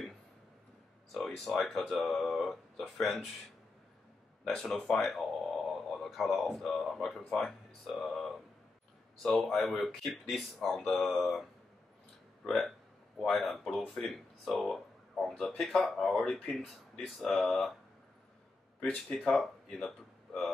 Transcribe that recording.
So it's like the French national flag or the color of the American flag. So I will keep this on the red, white, and blue theme. So on the pickup, I already paint this bridge pickup in the